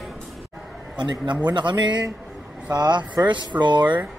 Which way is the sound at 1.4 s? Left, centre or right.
Right.